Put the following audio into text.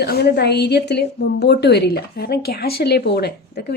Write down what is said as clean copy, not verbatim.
അങ്ങനെ ധൈര്യത്തിൽ മുമ്പോട്ട് വരില്ല. കാരണം ക്യാഷ് അല്ലേ പോണേ. ഇതൊക്കെ.